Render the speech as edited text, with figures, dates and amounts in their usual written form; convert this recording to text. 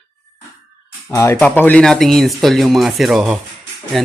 Ipapahuli natin i-install yung mga siroho. Ayan.